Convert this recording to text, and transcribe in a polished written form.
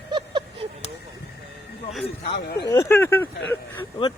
ไม่รู้ผม มีความรู้สึกเท้าอยู่แล้วเนี่ย มัน